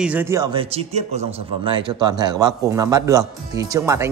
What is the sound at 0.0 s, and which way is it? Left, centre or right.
Speech, centre.